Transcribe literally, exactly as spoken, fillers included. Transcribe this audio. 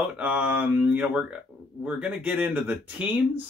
Um, you know, we're, we're gonna get into the teams.